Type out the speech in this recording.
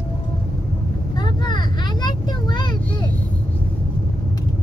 Papa, I like to wear this.